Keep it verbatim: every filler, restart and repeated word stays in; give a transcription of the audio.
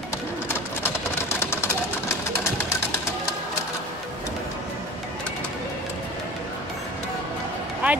I